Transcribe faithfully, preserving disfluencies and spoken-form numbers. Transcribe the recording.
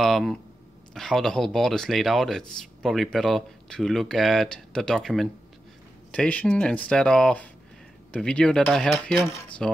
Um, how the whole board is laid out, it's probably better to look at the documentation instead of the video that I have here. So.